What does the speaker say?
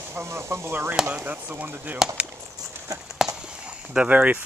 If I'm going to fumble a reload, that's the one to do. The very